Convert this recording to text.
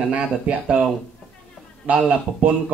ណាទៅតាក់ទងដល់ប្រពន្ធ។